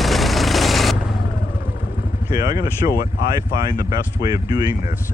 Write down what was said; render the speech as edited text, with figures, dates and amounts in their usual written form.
Okay, I'm going to show what I find the best way of doing this.